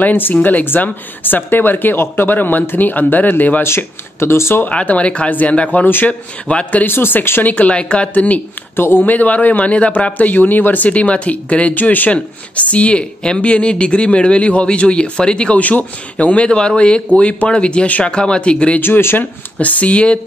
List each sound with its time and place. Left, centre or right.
0.0 s speech: left
3.6 s speech: left
4.6 s speech: left
6.8 s speech: left
7.4 s speech: left
7.7 s speech: left
8.7 s speech: left
10.9 s speech: left
11.7 s speech: left; by 15.5 s centre
15.5 s speech: left
18.8 s speech: left
19.6 s speech: left